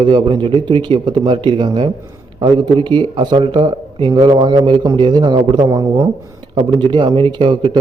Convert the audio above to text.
அப்படின்னு சொல்லி துருக்கியை பார்த்து மிரட்டியிருக்காங்க. அதுக்கு துருக்கி அசால்ட்டாக எங்களால் வாங்காமல் இருக்க முடியாது, நாங்கள் அப்படி தான் வாங்குவோம் அப்படின்னு சொல்லி அமெரிக்கா கிட்ட.